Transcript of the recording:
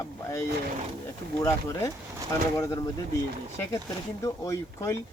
এই একটু গুঁড়া করে পানের বরজের মধ্যে দিয়ে দিই। সেক্ষেত্রে কিন্তু ওই খৈল।